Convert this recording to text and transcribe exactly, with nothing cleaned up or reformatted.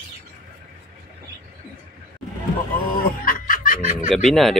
Oo. Mm, gabi na, di